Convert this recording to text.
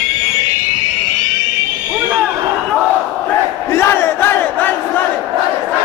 Y dale, dale, dale, dale.